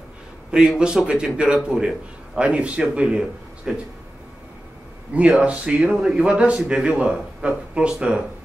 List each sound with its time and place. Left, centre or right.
0.5 s a man's voice: centre
5.1 s a man's voice: centre